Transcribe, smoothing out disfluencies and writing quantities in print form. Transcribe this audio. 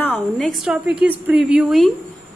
Now next topic is previewing.